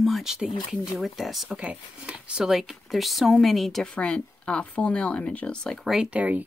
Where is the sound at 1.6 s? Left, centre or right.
Right.